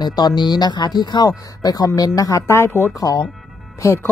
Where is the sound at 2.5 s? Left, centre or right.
Left.